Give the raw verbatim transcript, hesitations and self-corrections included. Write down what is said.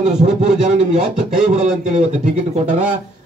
ಅಂದ್ರೆ ಸುರಪುರ ಜನ ನಿಮ್ಗೆ ಯಾವತ್ತು ಕೈ ಬಿಡಲ್ಲ ಅಂತೇಳಿ ಇವತ್ತು ಟಿಕೆಟ್ ಕೊಟ್ಟಾರ.